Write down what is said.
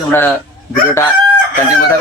তোমরা ভিডিওটা কন্টিনিউ।